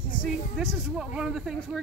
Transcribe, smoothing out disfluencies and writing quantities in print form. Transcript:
See, this is one of the things we're